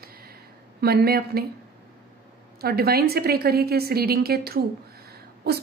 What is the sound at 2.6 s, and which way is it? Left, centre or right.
A woman's voice, right.